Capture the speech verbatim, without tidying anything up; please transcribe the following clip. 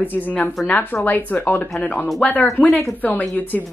Was using them for natural light, so it all depended on the weather, when I could film a YouTube